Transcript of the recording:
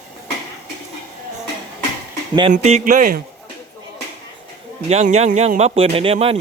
แน่นติ๊กเลย ยังมาเปิดให้แน่มา